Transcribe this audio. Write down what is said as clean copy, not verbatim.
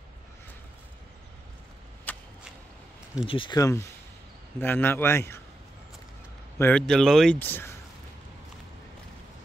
We just come down that way. We're at the Lloyds.